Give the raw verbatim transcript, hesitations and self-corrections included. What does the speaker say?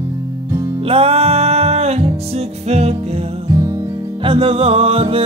Like Ziegfeld and the vaudeville.